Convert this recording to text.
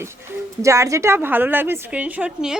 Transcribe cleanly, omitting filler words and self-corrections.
যার যেটা ভালো লাগবে স্ক্রিনশট নিয়ে।